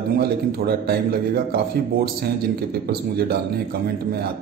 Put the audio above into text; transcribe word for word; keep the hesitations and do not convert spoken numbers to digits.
दूंगा, लेकिन थोड़ा टाइम लगेगा। काफ़ी बोर्ड्स हैं जिनके पेपर्स मुझे डालने हैं, कमेंट में आते।